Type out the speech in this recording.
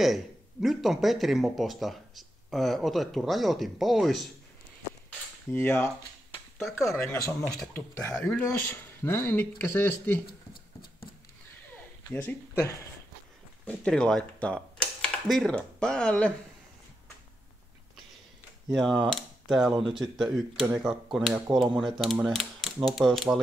Okei, nyt on Petrin moposta otettu rajoitin pois ja takarengas on nostettu tähän ylös näin nikkäisesti. Ja sitten Petri laittaa virrat päälle. Ja täällä on nyt sitten ykkönen, kakkonen ja kolmonen tämmönen nopeusvali.